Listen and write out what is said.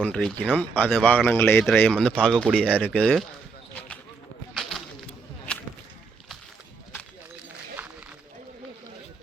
கொண்டிருக்கணும். அது வாகனங்கள் ஏற்றுறையும் வந்து பார்க்கக்கூடியதாக இருக்குது.